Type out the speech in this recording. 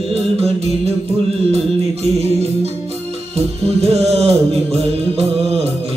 නිල පුල් නෙතේ පුපුදා විමල් මාගේ.